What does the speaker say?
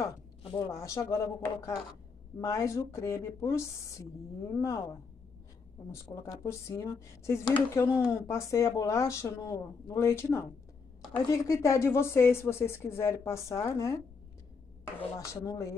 Ó, a bolacha. Agora eu vou colocar mais o creme por cima, ó. Vamos colocar por cima. Vocês viram que eu não passei a bolacha no leite, não. Aí fica a critério de vocês, se vocês quiserem passar, né? A bolacha no leite.